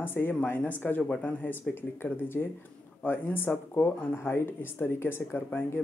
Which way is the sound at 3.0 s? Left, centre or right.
Left.